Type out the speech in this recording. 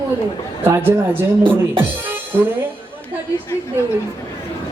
Kajal Ajay More. पुढे? Wardha district, Deoli.